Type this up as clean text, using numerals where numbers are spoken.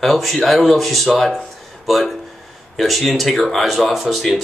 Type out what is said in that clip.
I don't know if she saw it, but you know, she didn't take her eyes off us the